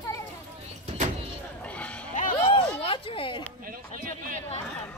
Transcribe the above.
Oh, watch your head. That's what he did last time.